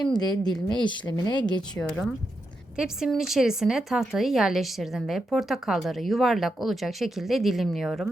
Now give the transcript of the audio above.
Şimdi dilme işlemine geçiyorum. Tepsimin içerisine tahtayı yerleştirdim ve portakalları yuvarlak olacak şekilde dilimliyorum.